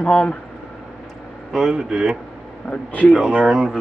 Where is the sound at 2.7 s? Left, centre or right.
Left.